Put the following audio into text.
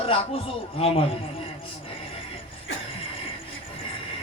રાખું છું. હા મારી.